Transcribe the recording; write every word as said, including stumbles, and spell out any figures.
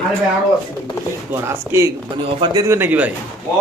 আরে ভাই, আরো আছে ভাই। কোন আজকে মানে অফার দিয়ে দিবেন নাকি ভাই?